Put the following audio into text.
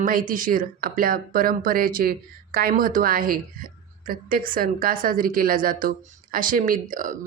माहितीशीर आपल्या परंपरेचे काय महत्त्व आहे, प्रत्येक सण का साजरी केला जातो, असे मी.